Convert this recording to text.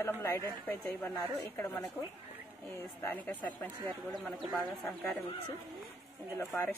స్థలంలో ఐడెంటిఫై చేయమన్నారు. ఇక్కడ మనకు ఈ స్థానిక సర్పంచ్ గారు కూడా మనకు బాగా సహకారం ఇచ్చి ఇందులో ఫారెస్ట్.